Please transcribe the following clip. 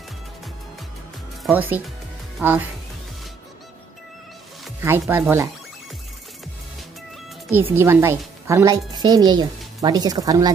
Foci of hyperbola is given by, formula same यही हो, भर्टिसेसको formula.